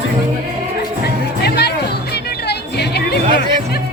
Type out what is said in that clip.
એ મારી છોકરીનું ડ્રોઈંગ છે.